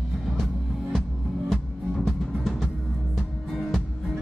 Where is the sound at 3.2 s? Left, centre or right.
Centre.